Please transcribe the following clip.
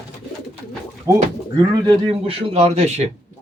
Bu güllü dediğim kuşun kardeşi.